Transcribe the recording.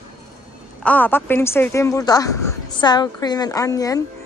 Aa, bak, benim sevdiğim burada. Sour cream and onion.